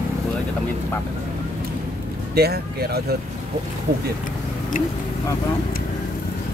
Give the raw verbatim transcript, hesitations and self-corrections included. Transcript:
ធ្វើឲ្យតែមានច្បាប់ ផ្ទះគេឲ្យធ្វើខ្ពស់ទៀត អត់បង។